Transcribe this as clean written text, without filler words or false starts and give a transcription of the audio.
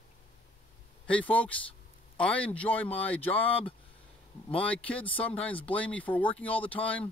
Hey folks, I enjoy my job. My kids sometimes blame me for working all the time.